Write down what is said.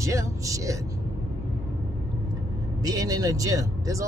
Gym, shit. Being in a gym, there's